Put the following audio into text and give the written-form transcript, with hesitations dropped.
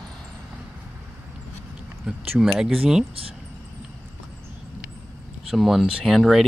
With two magazines. Someone's handwriting.